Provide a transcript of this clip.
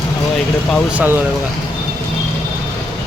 हो, इकडे पाऊस चालू झाला बघा.